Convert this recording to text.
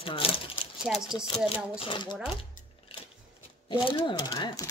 She has just the normal sort of water. They smell alright.